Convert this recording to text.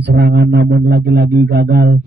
Serangan namun lagi-lagi gagal.